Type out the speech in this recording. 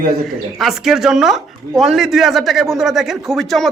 2000 টাকা। আজকের জন্য অনলি 2000 টাকায় বন্ধুরা দেখেন খুবই চমৎকার।